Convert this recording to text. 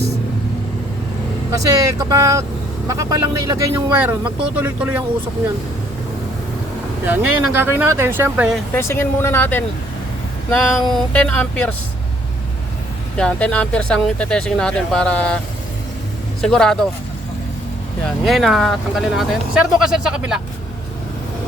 Kasi kapag makapal lang na ilagay yung wire, magtutuloy-tuloy ang usok niyan. Yan, ngayon ang gagawin natin, syempre, testingin muna natin ng 10 amperes. Yan, 10 amperes ang itetesting natin para sigurado. Yan, ngayon na tanggalin natin. Sir, doon ka sir sa kabila.